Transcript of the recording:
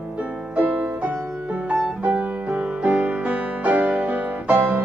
(no speech)